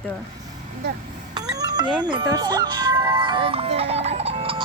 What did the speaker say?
ಏನು ತೋರ್ಸು.